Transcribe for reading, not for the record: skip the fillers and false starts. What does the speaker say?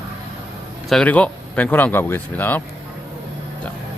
자, 그리고 뱅크로 한번 가보겠습니다. 자.